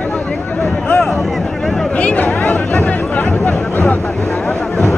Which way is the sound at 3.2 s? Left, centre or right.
Left.